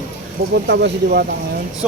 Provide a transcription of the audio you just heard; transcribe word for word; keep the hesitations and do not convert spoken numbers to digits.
Pupunta ba si Diwata ngayon? So,